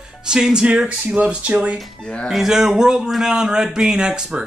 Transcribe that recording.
Shane's here because he loves chili. Yeah. He's a world-renowned red bean expert.